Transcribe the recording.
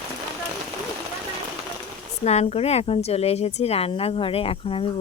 স্নান করে এখন চলে এসেছি রান্নাঘরে। এখন আমি